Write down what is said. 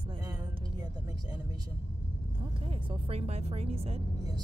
And yeah, that makes the animation. Okay, so frame by frame, you said? Yes.